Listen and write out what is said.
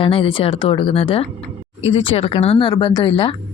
ഇത് ചേർത്ത് കൊടുക്കുന്നത്. ഇത് ചേർക്കണമെന്ന് നിർബന്ധമില്ല.